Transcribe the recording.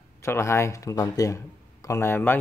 Rất là hay trong tầm tiền. Con này bán.